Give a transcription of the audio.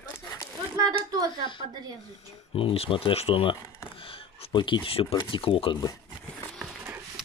Тут надо тоже подрезать. Ну, несмотря что она в пакете, все протекло как бы.